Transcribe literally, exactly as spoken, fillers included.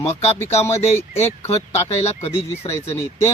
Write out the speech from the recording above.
मका पिकामध्ये एक खत टाकायला कधीच विसरायचं नाही. ते.